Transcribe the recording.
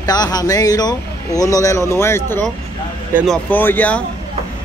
Está Janeiro, uno de los nuestros, que nos apoya.